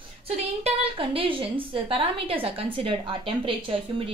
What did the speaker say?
So the internal conditions, the parameters are considered are temperature, humidity,